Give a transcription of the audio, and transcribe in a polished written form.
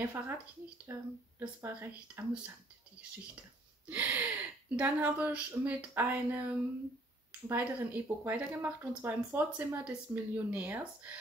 Mehr verrate ich nicht, das war recht amüsant, die Geschichte. Dann habe ich mit einem weiteren E-Book weitergemacht, und zwar im Vorzimmer des Millionärs.